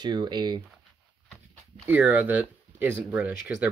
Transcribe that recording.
To a era that isn't British, because they're